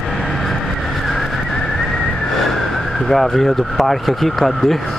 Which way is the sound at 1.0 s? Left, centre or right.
Centre.